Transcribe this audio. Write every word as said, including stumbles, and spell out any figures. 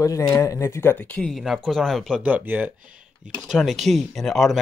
Put it in, and if you got the key, now of course I don't have it plugged up yet. You turn the key and it automatically.